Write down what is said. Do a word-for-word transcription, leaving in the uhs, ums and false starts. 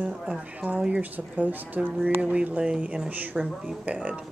Of how you're supposed to really lay in a shrimpy bed.